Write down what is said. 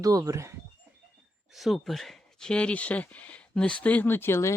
Добре. Супер. Чері ще не стигнуть, але.